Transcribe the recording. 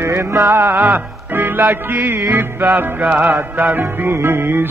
Φυλακή θα καταντήσω.